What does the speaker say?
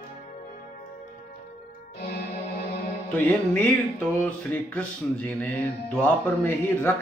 तो ये नींव तो श्री कृष्ण जी ने द्वापर में ही रख।